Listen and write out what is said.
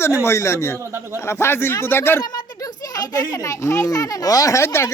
মহিলা নিয়ে। ফাজিল কোথাকার। ও হ্যাঁ।